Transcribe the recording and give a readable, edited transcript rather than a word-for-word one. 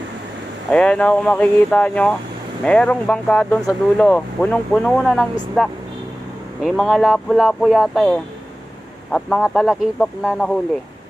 Ayan o, kung makikita nyo, merong bangka doon sa dulo. Punong-puno na ng isda. May mga lapu-lapu yata eh. At mga talakitok na nahuli.